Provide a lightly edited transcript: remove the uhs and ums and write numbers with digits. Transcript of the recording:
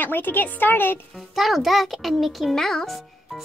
Can't wait to get started. Donald Duck and Mickey Mouse.